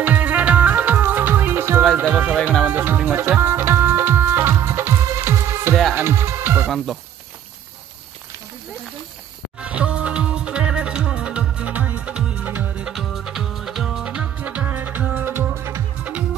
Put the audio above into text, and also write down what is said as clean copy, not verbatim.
তো গাইস দেখো সবাই, এখানে আমাদের শুটিং হচ্ছে, শ্রেয়া অ্যান্ড প্রশান্ত।